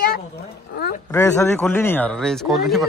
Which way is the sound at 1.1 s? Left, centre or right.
Centre.